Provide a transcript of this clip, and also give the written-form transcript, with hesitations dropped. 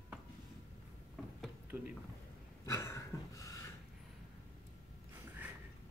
Too deep.